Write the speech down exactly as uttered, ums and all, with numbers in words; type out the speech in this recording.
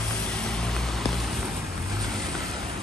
(no speech)